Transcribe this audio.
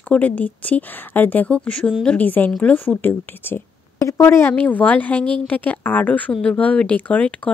করে দিচ্ছি। আর দেখো কি সুন্দর ডিজাইনগুলো ফুটে উঠেছে। এরপরে আমি ওয়াল হ্যাঙ্গিংটাকে আরও সুন্দরভাবে ডেকোরেট।